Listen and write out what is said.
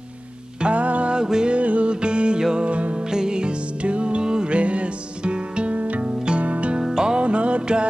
I will be your place to rest on a dry.